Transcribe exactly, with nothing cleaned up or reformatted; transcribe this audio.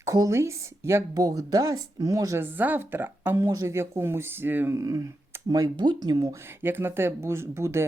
Колись, як Бог дасть, може завтра, а може в якомусь ем, майбутньому, як на те буде.